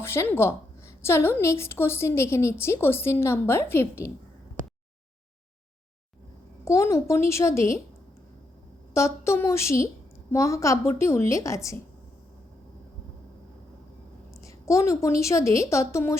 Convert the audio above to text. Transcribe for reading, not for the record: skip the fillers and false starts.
Option গ। চলো next question দেখে নিচ্ছি, কোশ্চেন নাম্বার 15। কোন উপনিষদে তত্ত্বমসি মহাকাব্যটি উল্লেখ আছে? কোন উপনিষদে তত্ত্বমসি